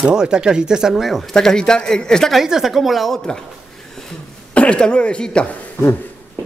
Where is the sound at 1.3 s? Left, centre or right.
Centre.